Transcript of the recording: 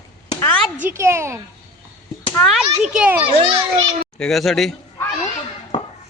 आज के, आज के. ते कशासाठी?